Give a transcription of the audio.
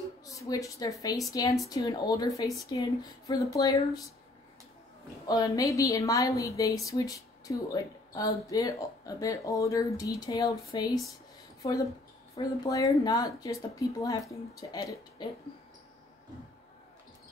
Switch their face scans to an older face scan for the players. Maybe in MyLeague they switch to a bit older detailed face for the player, not just the people having to edit it.